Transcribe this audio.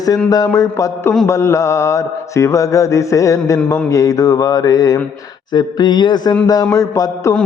செந்தமிழ் பத்தும் வல்லார் சிவகதி சேர்ந்தின்பம் எய்துவாரே. செப்பிய செந்தமிழ் பத்தும்.